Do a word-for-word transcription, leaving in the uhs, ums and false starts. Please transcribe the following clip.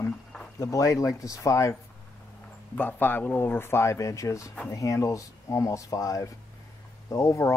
The blade length is five, about five, a little over five inches. The handle's almost five. The overall